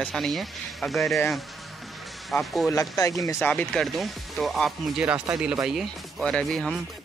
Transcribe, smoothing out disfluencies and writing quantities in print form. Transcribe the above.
ऐसा नहीं है। अगर आपको लगता है कि मैं साबित कर दूं तो आप मुझे रास्ता दिलवाइए। और अभी हम।